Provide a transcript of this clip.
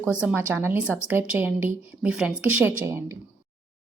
కోసం మా ఛానల్ని సబ్స్క్రైబ్ చేయండి, మీ ఫ్రెండ్స్కి షేర్ చేయండి.